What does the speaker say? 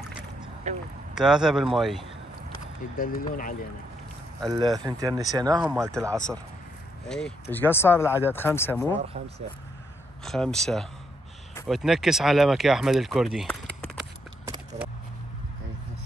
ثلاثة بالمي. يدللون علينا. الثنتين نسيناهم مالت العصر. اي. إيش قد صار العدد؟ خمسة مو؟ صار خمسة. خمسة. وتنكس علمك يا أحمد الكردي.